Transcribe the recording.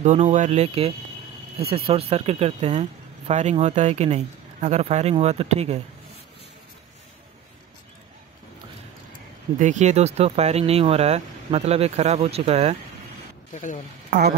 दोनों वायर लेके ऐसे शॉर्ट सर्किट करते हैं, फायरिंग होता है कि नहीं। अगर फायरिंग हुआ तो ठीक है। देखिए दोस्तों, फायरिंग नहीं हो रहा है, मतलब ये ख़राब हो चुका है। अब।